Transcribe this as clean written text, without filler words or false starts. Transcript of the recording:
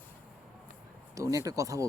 তো উনি একটা কথা।